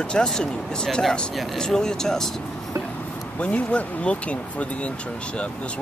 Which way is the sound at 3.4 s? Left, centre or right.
Left.